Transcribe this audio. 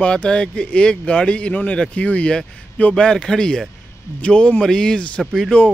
बात है कि एक गाड़ी इन्होंने रखी हुई है जो बाहर खड़ी है, जो मरीज़ स्पीडो।